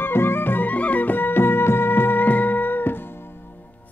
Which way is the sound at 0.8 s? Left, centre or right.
Left.